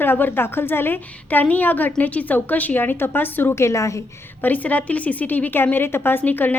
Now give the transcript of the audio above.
स्थळावर दाखल झाले. त्यांनी या घटनेची चौकशी आणि तपास सुरू केला आहे. परिसरातील CCTV कॅमेरे तपासणी करण्यात.